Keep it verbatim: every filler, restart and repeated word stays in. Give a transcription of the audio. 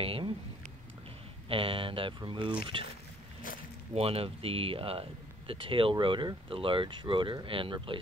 And I've removed one of the, uh, the tail rotor, the large rotor, and replaced